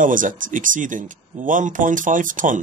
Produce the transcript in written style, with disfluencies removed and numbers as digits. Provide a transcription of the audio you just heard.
Exceeding 1.5 ton.